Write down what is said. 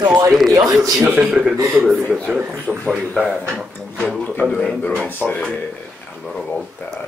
Io ho sempre creduto che l'educazione possa un po' aiutare, no? Non Gli adulti dovrebbero essere a loro volta.